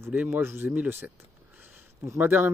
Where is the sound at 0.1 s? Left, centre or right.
Right.